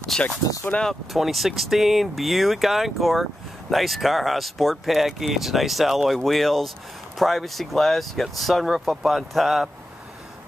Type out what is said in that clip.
Check this one out, 2016 Buick Encore. Nice car, huh? Sport package, nice alloy wheels, privacy glass, you got sunroof up on top.